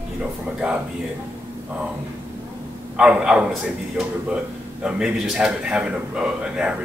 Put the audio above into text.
You know, from a guy being, I don't want to say mediocre, but maybe just having an average.